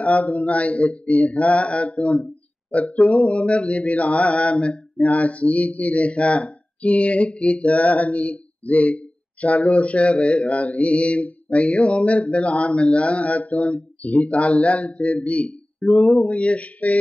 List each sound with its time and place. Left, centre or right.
0.0 s mantra: left